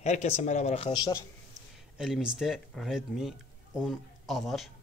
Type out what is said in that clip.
Herkese merhaba arkadaşlar. Elimizde Redmi 10A var.